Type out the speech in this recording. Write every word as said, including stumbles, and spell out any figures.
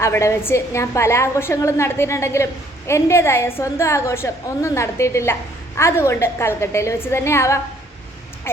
അവിടെ വെച്ച് ഞാൻ പല ആഘോഷങ്ങളും നടത്തിയിട്ടുണ്ടെങ്കിലും എന്റേതായ സ്വന്തം ആഘോഷം ഒന്നും നടത്തിയിട്ടില്ല. അതുകൊണ്ട് കൽക്കട്ടയിൽ വെച്ച് തന്നെ ആവാം.